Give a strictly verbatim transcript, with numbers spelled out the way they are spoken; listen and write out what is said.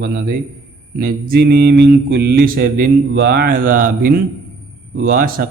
പറഞ്ഞത് നജ്ജിനി മിൻ കുല്ലി ഷർരിൻ വാ അദാബിൻ വാ.